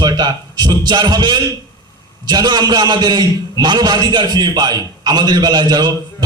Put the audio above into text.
এটা সোচ্চার হবেন, যেন আমরা আমাদের এই মানবাধিকার ফিরে পাই, আমাদের বেলায় যেন।